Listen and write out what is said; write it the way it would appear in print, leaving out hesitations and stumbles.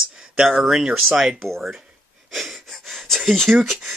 that are in your sideboard. So you